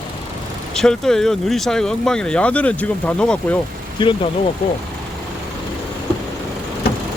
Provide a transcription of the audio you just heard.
철도에 눈이 쌓여가 엉망이네. 야들은 지금 다 녹았고요. 길은 다 녹았고.